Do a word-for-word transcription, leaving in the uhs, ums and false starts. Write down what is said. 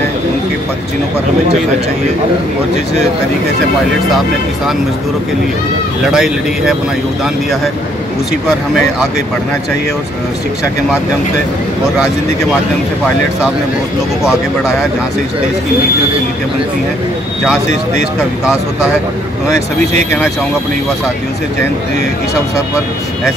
उनके पद चिन्हों पर हमें चलना चाहिए और जिस तरीके से पायलट साहब ने किसान मजदूरों के लिए लड़ाई लड़ी है, अपना योगदान दिया है, उसी पर हमें आगे बढ़ना चाहिए। और शिक्षा के माध्यम से और राजनीति के माध्यम से पायलट साहब ने बहुत लोगों को आगे बढ़ाया, जहाँ से इस देश की नीति और नीतियाँ बनती हैं, जहाँ से इस देश का विकास होता है। तो मैं सभी से ये कहना चाहूँगा अपने युवा साथियों से, जयंती इस अवसर पर ऐसे।